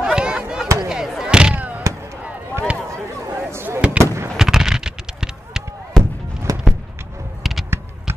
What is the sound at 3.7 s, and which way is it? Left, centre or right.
Fireworks, centre.